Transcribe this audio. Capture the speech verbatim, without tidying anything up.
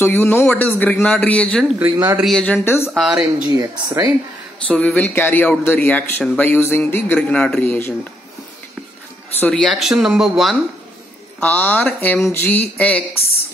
So you know what is Grignard reagent? Grignard reagent is R M G X, right? So we will carry out the reaction by using the Grignard reagent. So reaction number one, R M G X.